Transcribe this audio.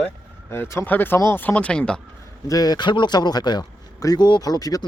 1803호 3번 창입니다. 이제 칼블록 잡으러 갈 거예요. 그리고 발로 비볐던.